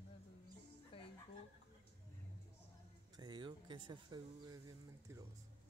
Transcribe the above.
El Facebook. Te digo que ese Facebook es bien mentiroso.